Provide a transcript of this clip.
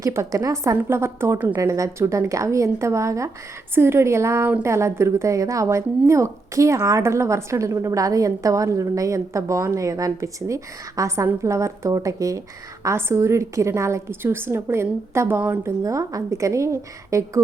పక్కన సన్ఫ్లవర్ తోట ఉంటుంది, అది చూడడానికి అవి ఎంత బాగా సూర్యుడు ఎలా ఉంటే అలా తిరుగుతాయి కదా, అవన్నీ ఒకే ఆర్డర్లో వరుసలో నిలబడినప్పుడు అరే ఎంత బాగా నిలబడినాయి, ఎంత బాగున్నాయి కదా అనిపించింది. ఆ సన్ఫ్లవర్ తోటకి ఆ సూర్యుడి కిరణాలకి చూస్తున్నప్పుడు ఎంత బాగుంటుందో. అందుకని ఎక్కువ.